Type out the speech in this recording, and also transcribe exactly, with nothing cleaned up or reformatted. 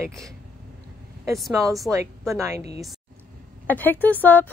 Like, it smells like the nineties. I picked this up.